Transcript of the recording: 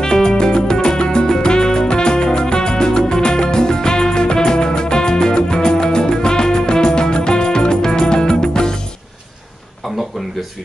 I'm not going to go through